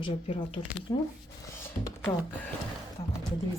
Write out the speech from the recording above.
Вже оператор візьму. Так, давайте дивіться.